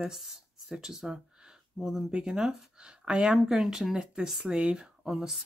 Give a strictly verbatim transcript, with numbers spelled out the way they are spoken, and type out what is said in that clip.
This stitches are more than big enough. I am going to knit this sleeve on a